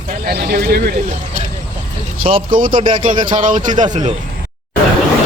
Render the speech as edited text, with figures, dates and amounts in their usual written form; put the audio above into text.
সব কবুতর এক লগে ছাড়া উচিত আছিল।